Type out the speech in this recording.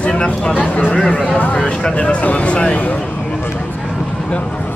Die Nachbarn berühren dafür. Ich kann dir das aber zeigen. Ja.